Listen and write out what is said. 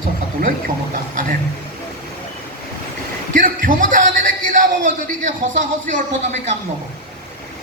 হাতলৈ ক্ষমতা আনে। কিন্তু ক্ষমতা আনিলে কি লাভ হ'ব, যদি সঁচা সঁচি অৰ্থত আমি কাম নকৰোঁ?